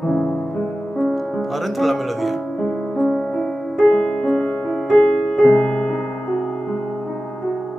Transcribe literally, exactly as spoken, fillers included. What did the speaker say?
Ahora entra la melodía.